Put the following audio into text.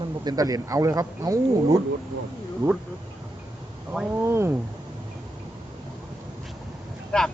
มันบ่เป็นตะเหรียญเอาเลยครับ เอาหลุด หลุด โอ้